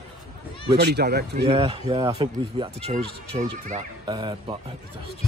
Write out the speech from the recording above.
Which, very direct, wasn't it? Yeah. I think we had to change it to that, but it just